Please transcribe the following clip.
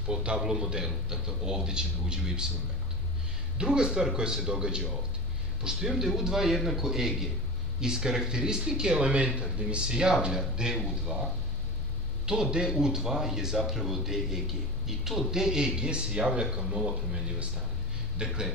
Po tablo modelu, dakle ovde će da uđe u y vektor. Druga stvar koja se događa ovde, pošto imam da je U2 jednako EG, iz karakteristike elementa gde mi se javlja DU2, to DU2 je zapravo DEG. I to DEG se javlja kao nova promenljiva stanja. Dakle,